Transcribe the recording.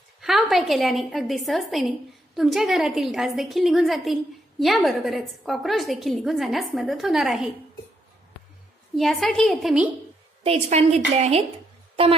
हा उपाय केल्याने अगदी सहजतेने तुमच्या घरातील डास देखील निघून जातील, याबरोबरच कॉक्रोच देखील निघून जाण्यास मदत होणार आहे. यासाठी येथे मी तेजपान घेतले आहेत.